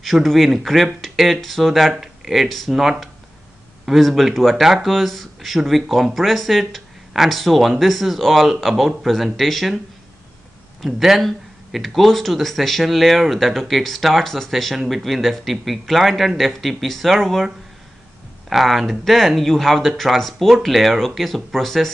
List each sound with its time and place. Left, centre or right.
0.0 s speech: centre
4.6 s speech: centre
4.8 s speech: centre
10.9 s speech: centre
18.5 s speech: centre